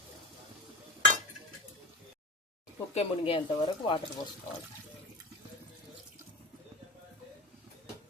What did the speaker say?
కుక్కే మునిగేంత వరకు వాటర్ పోసుకోవాలి.